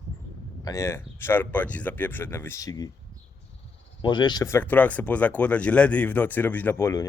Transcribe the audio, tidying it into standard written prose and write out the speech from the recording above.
A nie szarpać i zapieprzać na wyścigi. Może jeszcze w traktorach sobie pozakładać LEDy i w nocy robić na polu, nie?